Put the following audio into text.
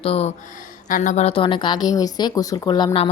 তো রান্না বাড়া তো অনেক আগে হয়েছে, গোসল করলাম না।